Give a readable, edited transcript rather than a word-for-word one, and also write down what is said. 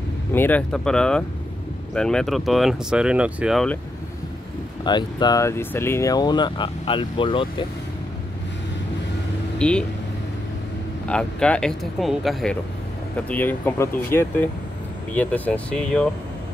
Mira esta parada del metro, todo en acero inoxidable. Ahí está, dice línea 1 a Albolote. Y acá esto es como un cajero. Acá tú llegas y compras tu billete, billete sencillo.